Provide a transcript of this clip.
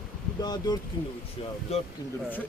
Bu daha 4 gündür uçuyor abi. 4 gündür uçuyor.